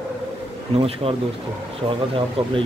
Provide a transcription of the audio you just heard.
नमस्कार दोस्तों, स्वागत है आपका अपने।